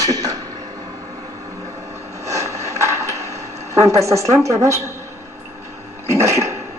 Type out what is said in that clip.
شدة. وانت استسلمت يا باشا؟ مين قال كده؟